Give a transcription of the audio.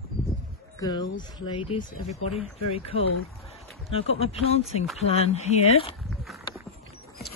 Girls, ladies, everybody, very cool. Now I've got my planting plan here.